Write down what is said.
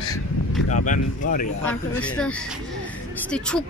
Ya ben var ya. Arkadaşlar işte çok.